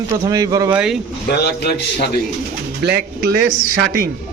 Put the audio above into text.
প্রথমেই বড় ভাই। ব্ল্যাক শার্টিং। ব্ল্যাকলেস শার্টিং।